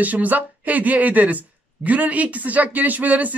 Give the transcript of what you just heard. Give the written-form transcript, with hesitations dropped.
Arkadaşımıza hediye ederiz. Günün ilk sıcak gelişmelerini.